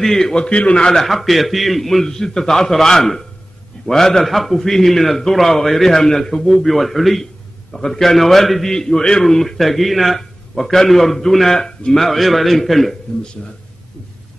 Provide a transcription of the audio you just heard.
وكيل على حق يتيم منذ 16 عاما، وهذا الحق فيه من الذرة وغيرها من الحبوب والحلي. فقد كان والدي يعير المحتاجين وكانوا يردون ما أعير إليهم كاملا. كم الساعة؟